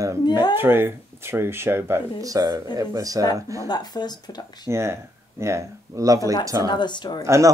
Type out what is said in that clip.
Met through Showboat. So it was that first production. Yeah, lovely time. That's another story.